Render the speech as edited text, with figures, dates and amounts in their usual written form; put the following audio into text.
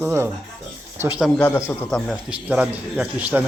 To dobra. Coś tam gada, co to tam, jakiś ten.